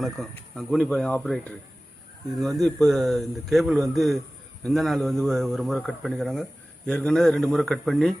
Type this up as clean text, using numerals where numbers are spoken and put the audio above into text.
வணக்கம், நான் கூனிப்பாளையம் ஆப்ரேட்டர். இதுங்க வந்து இப்போ இந்த கேபிள் வந்து எந்த நாள் வந்து ஒரு முறை கட் பண்ணிக்கிறாங்க. ஏற்கனவே 2 முறை கட் பண்ணி.